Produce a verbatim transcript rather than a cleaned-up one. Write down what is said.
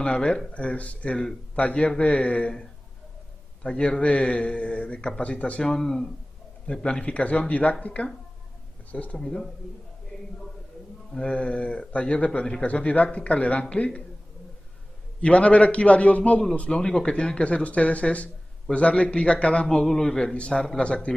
A ver es el taller de taller de, de capacitación de planificación didáctica. Es esto, miren. Eh, taller de planificación didáctica, le dan clic y van a ver aquí varios módulos. Lo único que tienen que hacer ustedes es pues darle clic a cada módulo y realizar las actividades.